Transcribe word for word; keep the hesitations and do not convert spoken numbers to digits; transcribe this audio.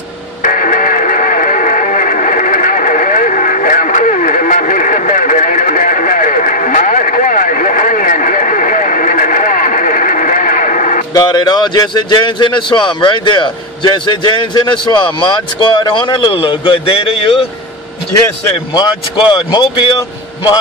And I'm cruising my big Suburban, ain't no doubt about it. My squad, your friend, Jesse James in the swamp, is getting down. Got it all, Jesse James in the swamp, right there. Jesse James in the swamp, Mod Squad, Honolulu. Good day to you. Jesse, Mod Squad, Mobile, Mod.